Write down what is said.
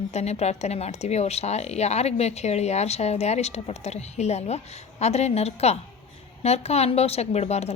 ಅಂತಲೇ ಪ್ರಾರ್ಥನೆ ಮಾಡ್ತೀವಿ. ಅವ್ರು ಯಾರಿಗೆ ಬೇಕು ಹೇಳಿ? ಯಾರು ಸಾಯೋದು ಯಾರು ಇಷ್ಟಪಡ್ತಾರೆ? ಇಲ್ಲ ಅಲ್ವಾ? ಆದರೆ ನರಕ ಅನುಭವ್ಸೋಕೆ ಬಿಡಬಾರ್ದಲ್ಲ.